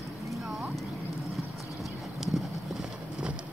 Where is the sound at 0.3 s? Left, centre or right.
Centre.